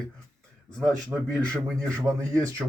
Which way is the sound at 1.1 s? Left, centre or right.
Right.